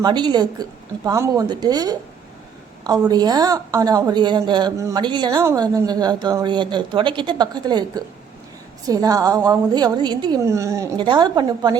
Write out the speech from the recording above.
மடியில் இருக்குது. அந்த பாம்பு வந்துட்டு அவருடைய அந்த மடியிலனா அவருடைய அந்த தொடைக்கிட்ட பக்கத்தில் இருக்குது. சரிங்களா? அவங்க வந்து அவர் வந்து ஏதாவது பண்ணி.